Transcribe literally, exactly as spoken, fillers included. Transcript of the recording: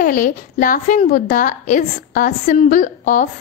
पहले Laughing Buddha is a symbol of।